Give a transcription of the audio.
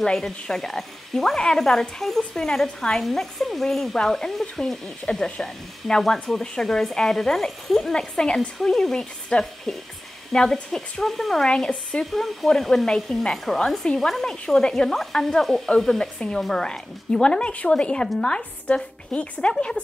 Granulated sugar. You want to add about a tablespoon at a time, mixing really well in between each addition. Now once all the sugar is added in, keep mixing until you reach stiff peaks. Now the texture of the meringue is super important when making macarons, so you want to make sure that you're not under or over mixing your meringue. You want to make sure that you have nice stiff peaks so that we have a